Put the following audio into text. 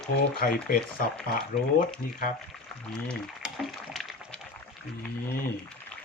โคไข่เป็ดสับปะรดนี่ครับ นี่ นี่